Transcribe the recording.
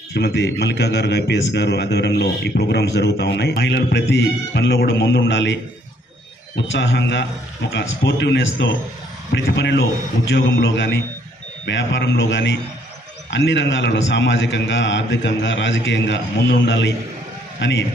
శ్రీమతి మల్లికా గారు ఐపీఎస్ గారు ఆధ్వర్యంలో ఈ ప్రోగ్రామ్స్ జరుగుతూ ఉన్నాయి. మహిళలు ప్రతి పనిలో కూడా ముందుండాలి, ఉత్సాహంగా ఒక స్పోర్టివ్నెస్తో ప్రతి పనిలో, ఉద్యోగంలో కానీ వ్యాపారంలో కానీ అన్ని రంగాలలో సామాజికంగా, ఆర్థికంగా, రాజకీయంగా ముందుండాలి అని.